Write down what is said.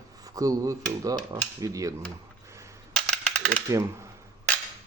Вкл-викл, да, а від'єднуємо. Отим.